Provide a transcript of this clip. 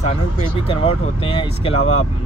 पाकिस्तानी रुपये भी कन्वर्ट होते हैं। इसके अलावा।